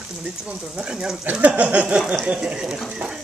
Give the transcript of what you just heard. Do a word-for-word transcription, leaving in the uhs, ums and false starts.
でもリッチモンドの中にあるから。